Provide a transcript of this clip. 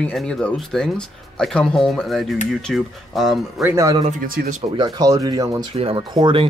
Any of those things, I come home and I do YouTube. Right now, I don't know if you can see this, but we got Call of Duty on one screen. I'm recording.